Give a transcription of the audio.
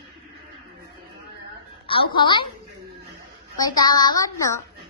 આવું ખવાય? પછી તાવ આવે જ ને.